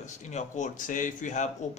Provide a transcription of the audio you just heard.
in your code. Say if you have